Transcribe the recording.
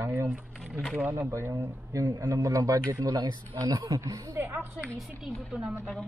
Yung medyo ano ba, yung ano mo lang, budget mo lang is ano. Hindi, actually, si Tigo to naman talaga.